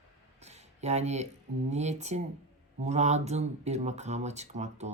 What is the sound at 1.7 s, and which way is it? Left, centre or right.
Speech, right.